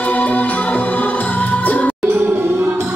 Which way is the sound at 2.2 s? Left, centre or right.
Right.